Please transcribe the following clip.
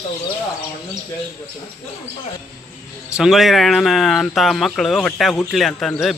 ಸಂಗೊಳ್ಳಿ ರಾಯಣ್ಣನ ಅಂತ ಮಕ್ಕಳು ಹೊಟ್ಯಾಗ ಹುಟ್ಲಿ ಅಂತಂದು.